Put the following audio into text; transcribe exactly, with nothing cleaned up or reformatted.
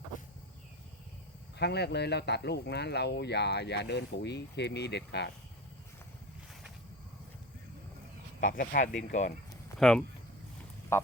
ครั้งแรกเลยเราตัดลูกนะ เราอย่าอย่าเดินปุ๋ยเคมีเด็ดขาด ปรับสภาพดินก่อน ครับ ปรับ